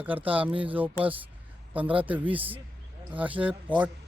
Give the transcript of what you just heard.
करता आम्ही जवळपास 15 ते 20 असे पॉट.